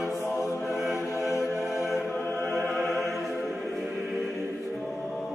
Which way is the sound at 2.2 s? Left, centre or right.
Left.